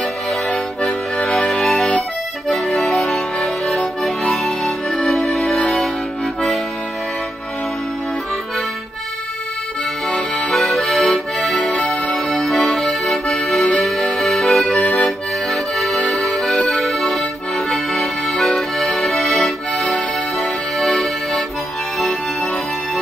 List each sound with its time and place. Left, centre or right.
0.8 s accordion: centre
10.0 s accordion: left
10.5 s accordion: centre
11.7 s music: left
12.3 s music: centre
12.6 s accordion: centre
14.8 s accordion: left
15.0 s accordion: centre
16.0 s accordion: left
16.3 s accordion: centre
21.9 s music: centre